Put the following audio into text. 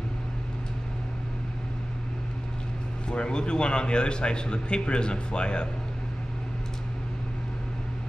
4, and we'll do one on the other side so the paper doesn't fly up.